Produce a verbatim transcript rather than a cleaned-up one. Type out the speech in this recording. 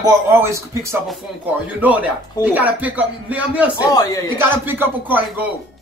Boy always picks up a phone call. You know that. Who? You gotta pick up Liam Neeson. Oh, yeah, yeah. You gotta pick up a call and go.